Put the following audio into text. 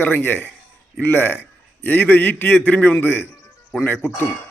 தேடுறீங்க. இல்லை, எய்த ஈட்டியே திரும்பி வந்து உன்னை குத்தும்.